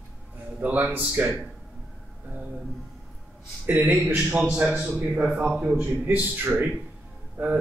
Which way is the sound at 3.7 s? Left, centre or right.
Right.